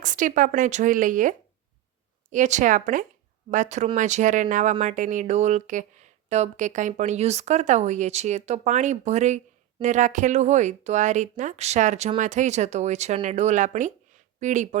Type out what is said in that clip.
Next tip આપણે જોઈ લઈએ, એ છે આપણે બાથરૂમમાં જ્યારે નાહવા માટેની ડોલ કે ટબ કે કંઈ પણ યુઝ કરતા હોઈએ છીએ તો પાણી ભરીને રાખેલું હોય તો આ રીતના ક્ષાર જમા થઈ જતો હોય છે અને ડોલ આપણી પીળી પડી.